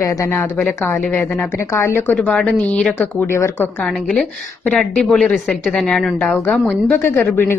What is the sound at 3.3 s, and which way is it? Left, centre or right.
Speech, left.